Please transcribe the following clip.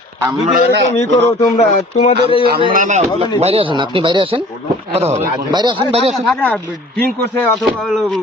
যদি এরকম ই করো তোমরা, তোমাদের এইভাবে বাইরে আসেন, আপনি বাইরে আসেন, কথা হবে। বাইরে আসেন, বাইরে আসেন। থাক না, ড্রিঙ্ক করছে অথবা হলো।